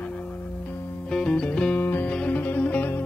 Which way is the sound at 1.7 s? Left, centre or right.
Left.